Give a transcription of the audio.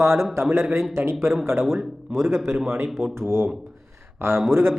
வாழும் தமிழர்களின் தனிப்பெரும் கடவுள் முருகப்பெருமானை போற்றுவோம். முருக.